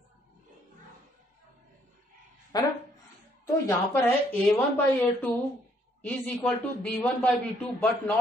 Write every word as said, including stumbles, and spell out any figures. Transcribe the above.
है ना। तो यहां पर है A one by A two is equal to B one by B two but not.